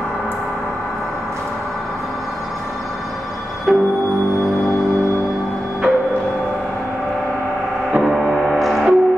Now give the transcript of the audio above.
(no speech)